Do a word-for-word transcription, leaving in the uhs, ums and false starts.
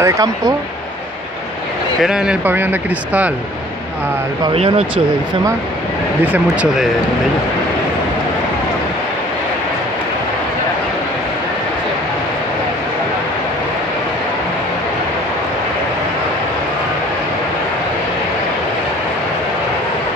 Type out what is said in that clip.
De campo, que era en el pabellón de cristal al pabellón ocho de IFEMA, dice mucho de, de ello.